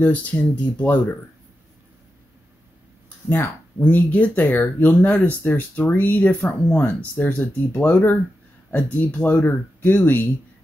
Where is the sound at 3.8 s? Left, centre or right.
Left.